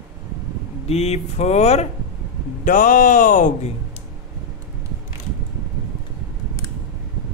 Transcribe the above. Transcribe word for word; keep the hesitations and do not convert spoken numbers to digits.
D for dog.